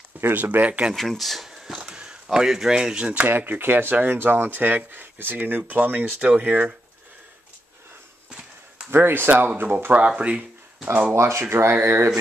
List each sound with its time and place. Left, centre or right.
0.2 s speech: right
0.9 s speech: centre
1.8 s speech: centre
3.1 s speech: right
8.9 s speech: right
10.0 s speech: right
11.1 s speech: right